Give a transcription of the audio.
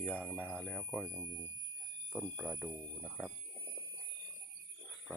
ยางนาแล้วก็ยังมี ต้นประดู่นะครับ